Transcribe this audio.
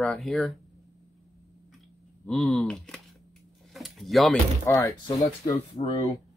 Right here. Yummy. All right, so let's go through.